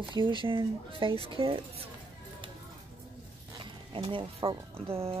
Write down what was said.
Fusion face kits. And then for the